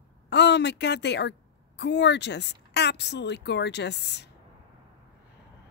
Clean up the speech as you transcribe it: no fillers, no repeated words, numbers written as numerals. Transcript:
Oh my God, they are gorgeous. Absolutely gorgeous.